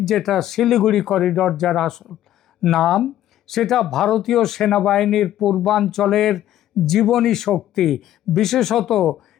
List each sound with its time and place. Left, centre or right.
0.0 s speech: centre